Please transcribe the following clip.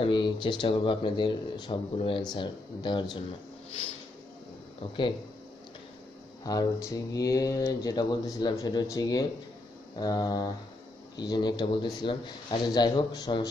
আমি চেষ্টা করবো আপনাদের সবগুলো অ্যান্সার দেওয়ার জন্য। ওকে, আর হচ্ছে গিয়ে যেটা বলতেছিলাম সেটা হচ্ছে গিয়ে কি জানি একটা বলতেছিলাম, আচ্ছা যাই হোক, সমস্যা।